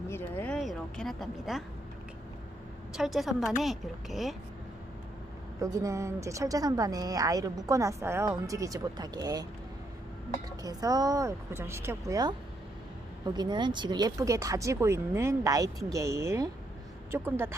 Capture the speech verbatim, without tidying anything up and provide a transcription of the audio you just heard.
정리를 이렇게 해놨답니다. 이렇게 철제 선반에 이렇게, 여기는 이제 철제 선반에 아이를 묶어놨어요. 움직이지 못하게. 이렇게 해서 이렇게 고정시켰고요. 여기는 지금 예쁘게 다지고 있는 나이팅게일, 조금 더.